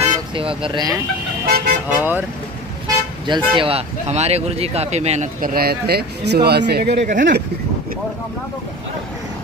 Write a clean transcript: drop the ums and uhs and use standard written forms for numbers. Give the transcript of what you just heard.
हम लोग सेवा कर रहे हैं और जल सेवा। हमारे गुरुजी काफ़ी मेहनत कर रहे थे सुबह से। है ना।